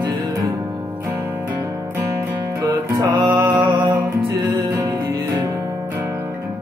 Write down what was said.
Do but talk to you.